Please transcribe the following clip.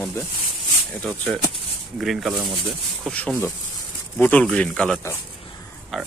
মধ্যে, এটা হচ্ছে গ্রিন কালারের মধ্যে, খুব সুন্দর বুটল গ্রিন কালারটা। আর